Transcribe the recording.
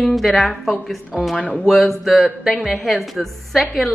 Thing that I focused on was the thing that has the second